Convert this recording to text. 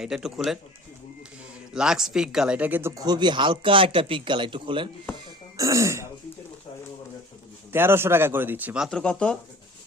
এটা একটু খুলেন, lux pink colour, এটা কিন্তু খুবই হালকা একটা পিঙ্ক কালার, একটু খুলেন। 1300 টাকা করে দিচ্ছি, মাত্র কত?